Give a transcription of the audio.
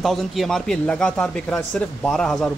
1000 की MRP लगातार बिक रहा है सिर्फ 12,000।